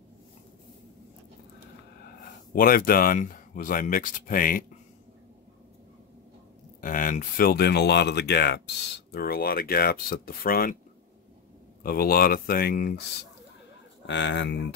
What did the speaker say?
What I've done was I mixed paint and filled in a lot of the gaps. There were a lot of gaps at the front of a lot of things, and